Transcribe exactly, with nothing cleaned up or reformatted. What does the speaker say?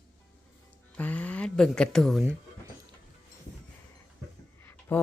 ป้าดเบิ่งการ์ตูน